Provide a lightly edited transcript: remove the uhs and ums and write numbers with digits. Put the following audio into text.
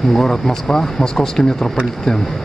Город Москва, московский метрополитен.